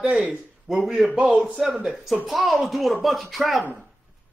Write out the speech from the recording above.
Days, where we abode 7 days. So Paul was doing a bunch of traveling.